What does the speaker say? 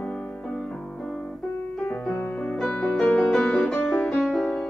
(no speech)